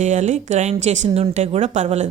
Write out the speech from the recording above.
చేయాలి. గ్రైండ్ చేసింది ఉంటే కూడా పర్వాలేదు.